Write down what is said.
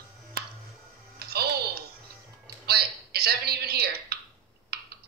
Oh, wait, is Evan even here?